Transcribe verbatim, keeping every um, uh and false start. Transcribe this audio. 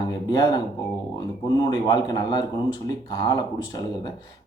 எப்படியாவது நாங்கள் இப்போ அந்த பொண்ணுடைய வாழ்க்கை நல்லா இருக்கணும்னு சொல்லி காலை பிடிச்சிட்டு அழுகிறத.